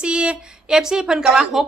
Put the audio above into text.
4 FC เพิ่นก็ว่า